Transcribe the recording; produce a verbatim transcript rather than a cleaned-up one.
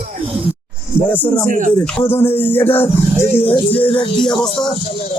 বয়সের রামগতির আবেদন এই এটা যদি যে ব্যাগ দিয়ে অবস্থা।